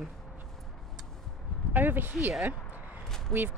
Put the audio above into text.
Over here, we've